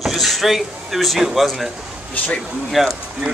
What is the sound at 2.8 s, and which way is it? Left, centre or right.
Speech, centre.